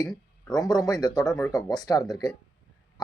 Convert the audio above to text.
ரொம்ப ரொம்ப இந்த தொடர் முழுக்க ஒஸ்ட்டாக இருந்திருக்கு.